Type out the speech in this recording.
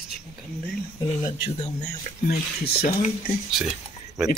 C'è una candela, quella laggiù da 1 euro. Metti i soldi. Sì.